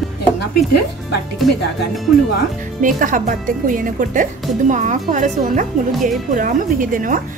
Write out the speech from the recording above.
දැන් අපිට බත් ටික බෙදා ගන්න පුළුවන්. මේක කහ බත් එක්ක උයනකොට පුදුමාකාර සුවඳක් මුළු ගේ පුරාම විහිදෙනවා.